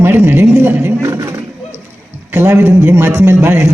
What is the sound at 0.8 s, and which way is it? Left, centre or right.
Roar, right.